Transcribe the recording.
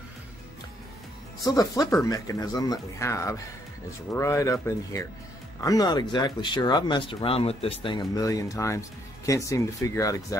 So the flipper mechanism that we have is right up in here. I'm not exactly sure. I've messed around with this thing a million times. Can't seem to figure out exactly.